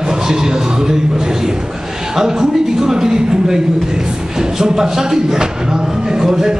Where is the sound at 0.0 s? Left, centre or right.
Right.